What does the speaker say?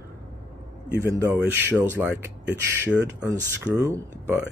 Even though it shows like it should unscrew, but